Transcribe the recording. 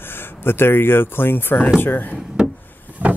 But there you go, Kling Furniture.